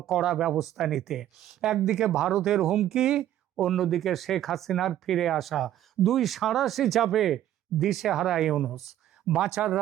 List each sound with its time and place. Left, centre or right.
0.0 s speech: centre
3.5 s speech: centre